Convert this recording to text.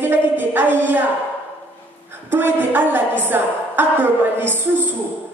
Esengelaki te aya mpo ete alakisa, akoma lisusu.